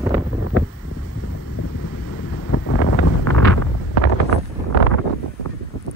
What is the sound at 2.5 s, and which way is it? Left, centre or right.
Wind noise, left.